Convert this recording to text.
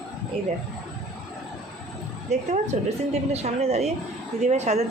এই দেখো, দেখতে পাচ্ছ ড্রেসিং টেবিলের সামনে দাঁড়িয়ে দিদিভাই সাজাচ্ছে।